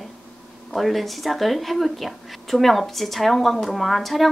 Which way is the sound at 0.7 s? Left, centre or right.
Centre.